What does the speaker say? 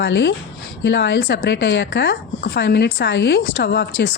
ఇలా oil separate అయ్యాక ఒక 5 మినిట్స్ ఆగి స్టవ్ ఆఫ్ చేసుకోవాలి.